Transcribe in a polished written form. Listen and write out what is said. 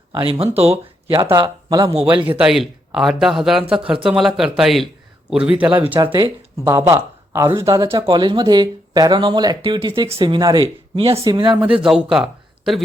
आणि म्हणतो की आता मला मोबाईल घेता येईल, 8-10 हजारांचा खर्च मला करता येईल. उर्वी त्याला विचारते, बाबा, आरुष दादाच्या कॉलेजमध्ये पॅरानॉर्मल ॲक्टिव्हिटीचे एक सेमिनार आहे, मी या सेमिनारमध्ये जाऊ का? तर